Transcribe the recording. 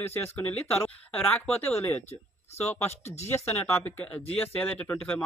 చేసుకుని వెళ్ళి తర్వాత అవి రాకపోతే వదిలేయచ్చు. So first GS అనే టాపిక్, జిఎస్ ఏదైతే 25.